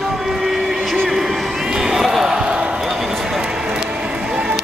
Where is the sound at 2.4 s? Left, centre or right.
Right.